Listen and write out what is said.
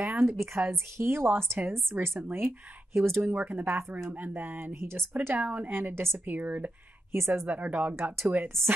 Band because he lost his recently. He was doing work in the bathroom and then he just put it down and it disappeared. He says that our dog got to it.